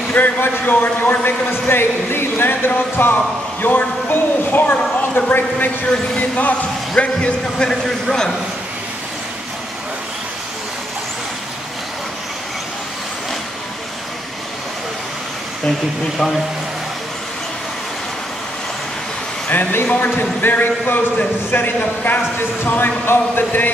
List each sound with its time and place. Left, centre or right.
0.1 s a man's voice: left
6.1 s a man's voice: left; by 8.4 s centre
19.5 s a man's voice: left